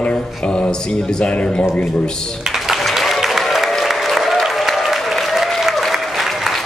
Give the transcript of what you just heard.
Senior designer, Marvel Universe.